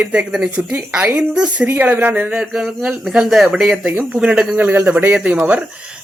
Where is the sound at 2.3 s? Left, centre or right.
Centre; by 5.1 s right.